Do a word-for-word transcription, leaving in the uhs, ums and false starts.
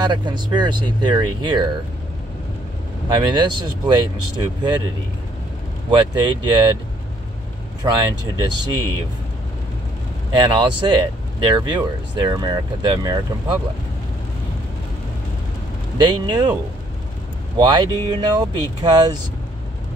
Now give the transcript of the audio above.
A conspiracy theory here. I mean, this is blatant stupidity. What they did trying to deceive, and I'll say it, their viewers, their America, the American public. They knew. Why do you know? Because